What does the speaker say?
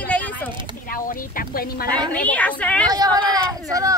Le hizo. Decir ahorita, pues ni mala. No, yo solo.